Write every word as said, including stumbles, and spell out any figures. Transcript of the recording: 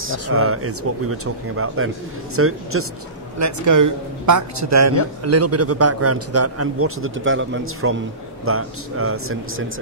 Right. Uh, is what we were talking about then. So just let's go back to then, Yep. a little bit of a background to that, and what are the developments from that uh, since, since.